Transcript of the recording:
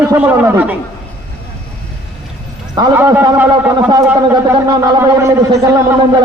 నిమిషములున్నది. నాలుగో స్థానంలో కొనసాగుతున్న జత కన్నా 48 సెకండ్ల ముందంజలో.